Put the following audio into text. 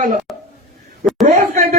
आलं. रोज काहीतरी.